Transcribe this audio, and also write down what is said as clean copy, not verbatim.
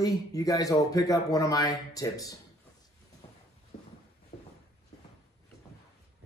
You guys will pick up one of my tips.